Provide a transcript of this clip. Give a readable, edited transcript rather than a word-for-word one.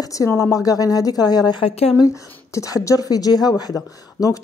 Sinon la margarine هذيك راهي رايحة كامل تتحجر في جهة واحدة. Donc.